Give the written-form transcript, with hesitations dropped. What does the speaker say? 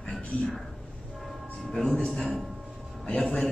Aquí. Sí, ¿pero dónde está? Allá afuera.